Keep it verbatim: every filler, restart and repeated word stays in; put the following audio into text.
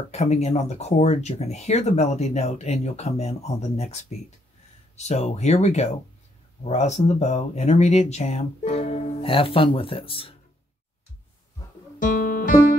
Coming in on the chords, you're gonna hear the melody note and you'll come in on the next beat. So here we go. Rosin the bow, intermediate jam. Have fun with this.